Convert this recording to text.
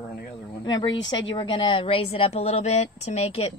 On the other one. Remember you said you were going to raise it up a little bit to make it